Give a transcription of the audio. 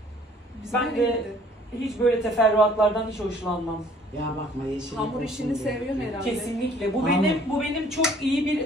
Ben de hiç böyle teferruatlardan hiç hoşlanmam. Ya bakma yeşillik olsun Hamur işini diye. seviyorsun herhalde. Kesinlikle. Bu benim çok iyi bir